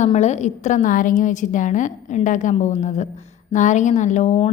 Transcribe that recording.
നമ്മൾ ഇത്ര നാരങ്ങ വെച്ചിട്ടാണ് ഉണ്ടാക്കാൻ പോകുന്നത്. നാരങ്ങ നല്ലോണം.